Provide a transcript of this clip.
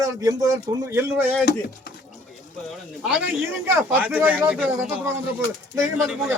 80, 90, 700 ஏயாச்சு. ஆனா இருங்க, 10 ரூபாய் 20 ரூபா வந்துட போகுது. இந்த இது பார்த்து போங்க.